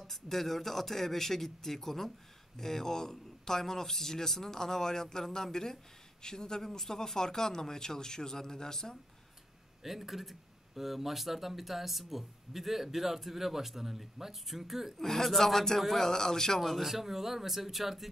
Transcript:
D4'e atı E5'e gittiği konum. O Taimanov Sicilyası'nın ana varyantlarından biri. Şimdi tabii Mustafa farkı anlamaya çalışıyor zannedersem. En kritik maçlardan bir tanesi bu. Bir de 1+1'e başlanan ilk maç. Çünkü zaman tempoya alışamadı. Alışamıyorlar. Mesela 3 artı.